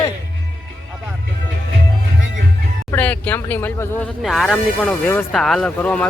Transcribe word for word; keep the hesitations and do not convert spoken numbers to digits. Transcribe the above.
આપણે કેમ્પની માલિપા જોવો છો તમે, આરામની પણ વ્યવસ્થા હાલ કરવામાં.